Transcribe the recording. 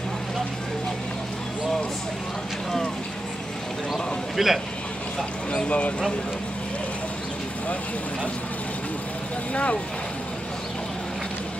Ìbílẹ̀. No.